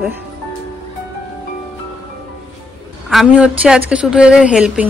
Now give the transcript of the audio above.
আমি হচ্ছে আজকে শুধু এদের হেল্পিং।